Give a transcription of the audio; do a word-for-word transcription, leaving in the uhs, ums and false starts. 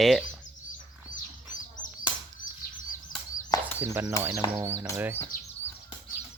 เป็นบ้านน้อยนาโมงพี่น้องเอ้ย.